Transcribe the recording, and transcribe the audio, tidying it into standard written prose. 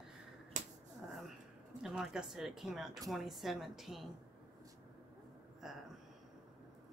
And like I said, it came out 2017.